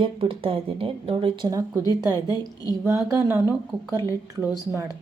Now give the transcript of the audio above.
ಬಿಡ್ತಾ ಇದ್ದೀನಿ. ನೋಡಿ, ಚೆನ್ನಾಗಿ ಕುದೀತಾ ಇದೆ. ಇವಾಗ ನಾನು cooker lid close ಮಾಡ್ತೀನಿ.